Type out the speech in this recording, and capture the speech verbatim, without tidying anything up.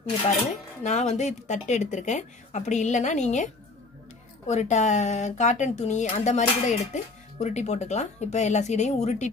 இங்கே பாருங்கள், நான் வந்து இது தட்டு எடுத்திருக்கேன். அப்படி இல்லைன்னா நீங்கள் ஒரு ட காட்டன் துணி அந்த மாதிரி கூட எடுத்து உருட்டி போட்டுக்கலாம். இப்போ எல்லா சீடையும் உருட்டி.